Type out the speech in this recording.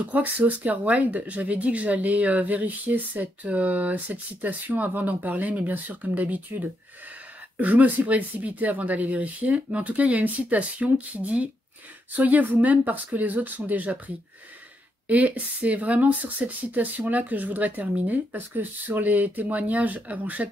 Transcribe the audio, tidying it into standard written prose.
Je crois que c'est Oscar Wilde. J'avais dit que j'allais vérifier cette citation avant d'en parler, mais bien sûr, comme d'habitude, je me suis précipitée avant d'aller vérifier. Mais en tout cas, il y a une citation qui dit « Soyez vous-même parce que les autres sont déjà pris ». Et c'est vraiment sur cette citation-là que je voudrais terminer, parce que sur les témoignages avant chaque